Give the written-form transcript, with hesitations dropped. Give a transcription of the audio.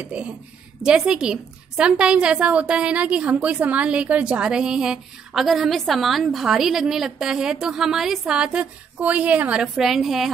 हैं। जैसे कि समटाइम्स ऐसा होता है ना कि हम कोई सामान लेकर जा रहे हैं, अगर हमें सामान भारी लगने लगता है तो हमारे साथ कोई है, हमारा फ्रेंड है।